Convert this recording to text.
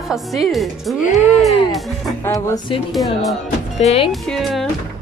A seat. Yeah. I will sit here now. Thank you.